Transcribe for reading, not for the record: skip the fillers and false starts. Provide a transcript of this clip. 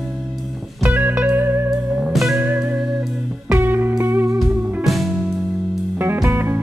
(no speech)